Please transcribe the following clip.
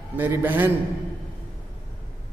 मेरी बहन।